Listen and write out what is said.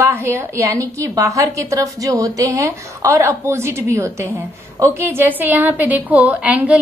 बाह्य यानी कि बाहर की तरफ जो होते हैं और अपोजिट भी होते हैं। ओके, जैसे यहाँ पे देखो एंगल।